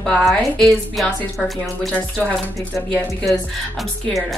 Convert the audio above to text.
Buy is Beyonce's perfume, which I still haven't picked up yet because I'm scared.